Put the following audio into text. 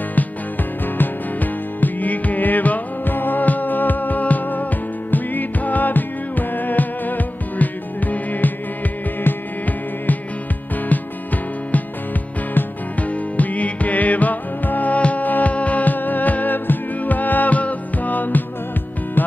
We gave our love, we taught you everything. We gave our lives to have a son.